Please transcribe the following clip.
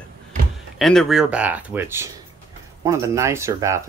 And the rear bath, which one of the nicer bathrooms.